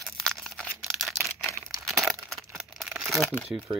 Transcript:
Nothing too crazy.